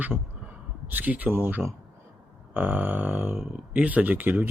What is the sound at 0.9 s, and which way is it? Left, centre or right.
Speech, right.